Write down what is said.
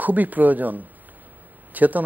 খুবই প্রয়োজন চেতনা।